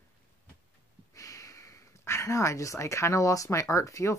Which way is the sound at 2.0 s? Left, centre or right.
Left.